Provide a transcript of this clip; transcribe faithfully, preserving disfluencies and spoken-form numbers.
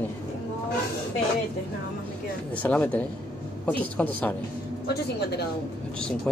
Tengo pebetes nada más me quedan. ¿De salame tenés? ¿Cuánto, Sí. ¿Cuánto sale? ocho cincuenta cada uno. ocho cincuenta.